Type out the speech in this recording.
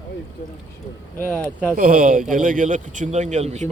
Evet, ters Ha, gele gele kıçından gelmiş.